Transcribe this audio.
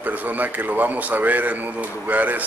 Persona que lo vamos a ver en unos lugares.